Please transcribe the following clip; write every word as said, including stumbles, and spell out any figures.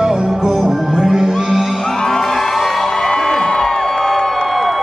Go away.